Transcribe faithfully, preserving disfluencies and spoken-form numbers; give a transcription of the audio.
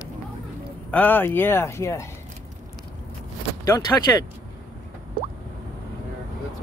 Oh, yeah, yeah. Don't touch it.